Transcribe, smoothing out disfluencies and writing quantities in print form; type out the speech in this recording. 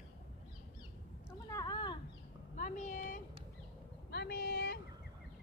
Kamu na ah. Mami! Mami!